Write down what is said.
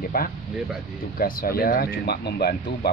Pak. Nggih, Pak Ji. Tugas saya Amin, amin. Cuma membantu.